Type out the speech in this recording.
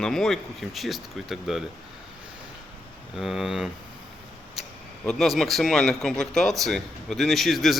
На мойку, хімчистку і так далі. Одна з максимальних комплектацій, 1,6 дизель.